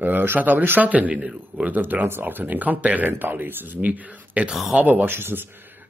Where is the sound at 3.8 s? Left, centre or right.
Right.